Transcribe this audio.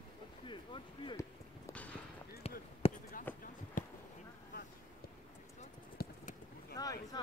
Und spiel, und spiel. Bitte ganz, ganz. Zeit, Zeit.